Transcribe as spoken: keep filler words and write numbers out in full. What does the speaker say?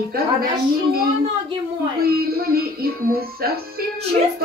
Хорошо ноги моем. Вымыли их мы совсем. Чисто.